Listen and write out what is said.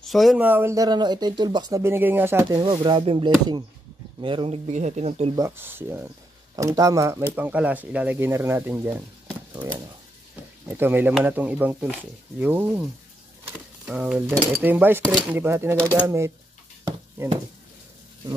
So yun mga welder, ano, ito yung toolbox na binigay nga sa atin. Wow, grabe yung blessing. Merong nagbigay sa atin ng toolbox. Yan. Tama-tama, may pangkalas, ilalagay na rin natin dyan. So yan oh. Ito, may laman na tong ibang tools eh. Yun. Mga welder. Ito yung vice grip, hindi pa natin nagagamit. Yan oh.